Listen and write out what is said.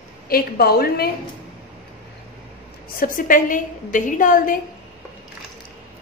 एक बाउल में सबसे पहले दही डाल दें।